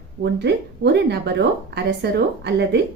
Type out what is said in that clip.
ஒன்று, ஒரு நபரோ அரசரோ அல்லது